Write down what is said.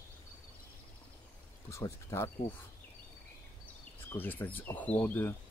Posłuchać ptaków, skorzystać z ochłody.